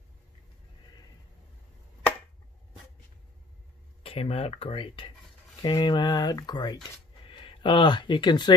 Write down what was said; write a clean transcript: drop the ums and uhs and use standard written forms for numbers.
Came out great. Came out great. You can see.